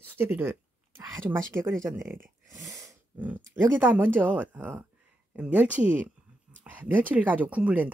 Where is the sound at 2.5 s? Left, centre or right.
Right.